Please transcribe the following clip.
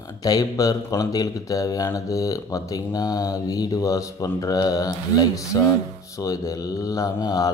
Diaper குழந்தைகளுக்கு தேவையானது பார்த்திங்கன்னா வீடு வாஷ் பண்ணுற லைசால். ஸோ இது எல்லாமே.